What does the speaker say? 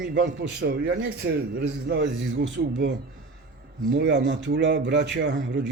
Bank Pocztowy. Ja nie chcę rezygnować z ich usług, bo moja matula, bracia, rodzina.